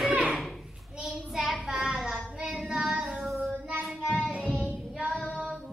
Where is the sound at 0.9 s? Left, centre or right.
Right.